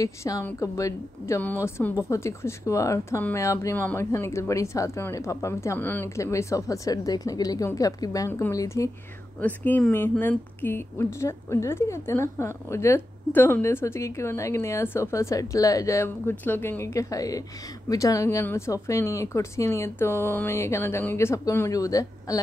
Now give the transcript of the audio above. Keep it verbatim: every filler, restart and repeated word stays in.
एक शाम का जब मौसम बहुत ही खुशगवार था, मैं अपनी मामा के साथ निकल पड़ी, साथ में मेरे पापा भी थे। हम लोग निकले भाई सोफ़ा सेट देखने के लिए, क्योंकि आपकी बहन को मिली थी उसकी मेहनत की उजरत, उजरत ही कहते हैं ना, हाँ उजरत। तो हमने सोचा कि क्यों ना एक नया सोफ़ा सेट लाया जाए। कुछ लोग कहेंगे कि हाय बेचारों के घर में सोफ़े नहीं है, कुर्सी नहीं है, तो मैं ये कहना चाहूँगी कि सब कुछ मौजूद है। अल्लाह।